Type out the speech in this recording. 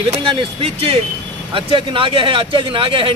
ఈ విధంగా నీ స్పీచ్ అచ్చేది నాగే హై, అచ్చేది నాగే హై.